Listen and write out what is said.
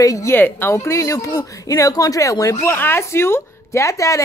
Yeah, I will clean the pool in the country. When people ask you, just tell.